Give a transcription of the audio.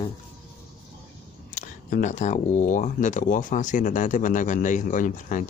ខ្ញុំដាក់ថា 我នៅតែ 我发现 ដដែលទេបើនៅករណីខាងខ្ញុំថ្លែង។